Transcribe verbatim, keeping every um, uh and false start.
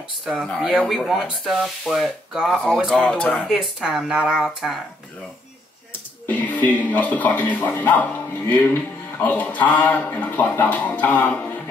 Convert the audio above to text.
Stuff. yeah, we Nah, it don't work want like that. stuff, but God It's on God always gonna do it on time. His time, not our time. Yeah. You feel me? I was still clocking in, clocking out. You hear me? I was on time, and I clocked out on time.